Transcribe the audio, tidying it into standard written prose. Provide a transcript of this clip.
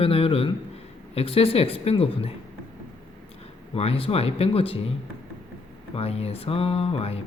변화율은 x에서 x 뺀 거 분의 y에서 y 뺀 거지. Y에서 y.